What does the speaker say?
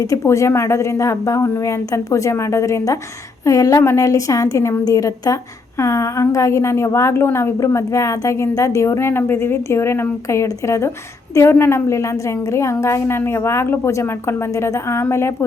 ರೀತಿ ಪೂಜೆ ಮಾಡೋದ್ರಿಂದ, ಹಬ್ಬ ಹುಣ್ಣಿಮೆ ಅಂತಂದು ಪೂಜೆ ಮಾಡೋದ್ರಿಂದ ಎಲ್ಲ ಮನೆಯಲ್ಲಿ ಶಾಂತಿ ನೆಮ್ಮದಿ ಇರುತ್ತೆ. ಹಂಗಾಗಿ ನಾನು ಯಾವಾಗಲೂ ನಾವಿಬ್ಬರು ಮದುವೆ ಆದಾಗಿಂದ ದೇವ್ರನ್ನೇ ನಂಬಿದ್ದೀವಿ, ದೇವರೇ ನಮ್ಮ ಕೈ ಹಿಡ್ದಿರೋದು. ದೇವ್ರನ್ನ ನಂಬಲಿಲ್ಲ ಅಂದ್ರೆ ಹೆಂಗೆ ರೀ? ಹಂಗಾಗಿ ನಾನು ಯಾವಾಗಲೂ ಪೂಜೆ ಮಾಡ್ಕೊಂಡು ಬಂದಿರೋದು. ಆಮೇಲೆ.